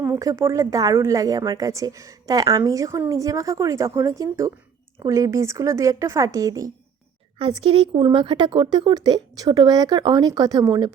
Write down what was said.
মুখে পড়লে দারুণ লাগে আমার কাছে। তাই আমি যখন নিজে মাখা করি তখনও কিন্তু কুলের বীজগুলো দু একটা ফাটিয়ে দিই। আজকের এই কুল মাখাটা করতে করতে ছোটোবেলাকার অনেক কথা মনে।